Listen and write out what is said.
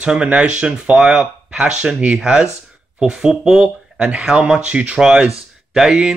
Determination, fire, passion he has for football and how much he tries day in.